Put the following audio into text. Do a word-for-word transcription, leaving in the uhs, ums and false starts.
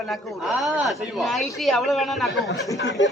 நக்க விடு. ஆ, செய்வோம். நைட்டு எவ்வளவு வேணா நக்க விடு.